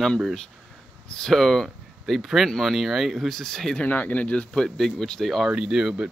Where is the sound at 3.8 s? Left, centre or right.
Left.